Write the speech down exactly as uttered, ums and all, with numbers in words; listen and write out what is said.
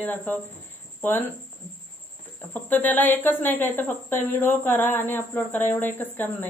दाखव. पण फक्त त्याला एकच नाही काय, तर फक्त व्हिडिओ करा आणि अपलोड करा एवढं एकच काम नाही.